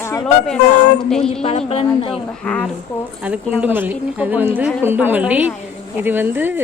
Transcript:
Aloe vera வந்து daily நீங்கள் வந்து உங்கள் ஹேருக்கோ அது குண்டு மல்லி, அது வந்து குண்டு மல்லி, இது வந்து.